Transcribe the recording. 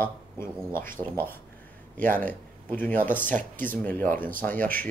Uyğunlaşdırmaq. Yəni bu dünyada 8 milyard insan yaşayır.